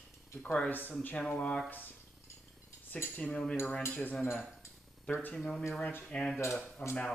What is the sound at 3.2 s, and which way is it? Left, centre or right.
Speech, centre.